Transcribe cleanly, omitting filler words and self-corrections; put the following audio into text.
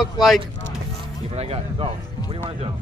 Look like. Yeah, but I got go. What do you want to do?